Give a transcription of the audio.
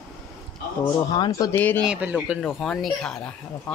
तो रोहान को दे रहे हैं पर लेकिन रोहान नहीं खा रहा। रोहान।